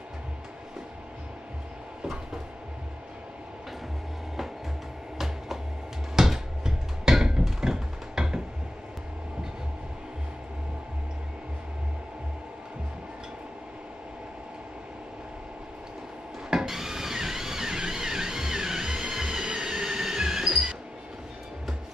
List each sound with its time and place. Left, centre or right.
6.1 s a sound: centre
7.6 s music: centre
16.4 s music: centre